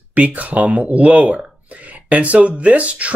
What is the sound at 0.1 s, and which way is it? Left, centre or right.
Speech, right.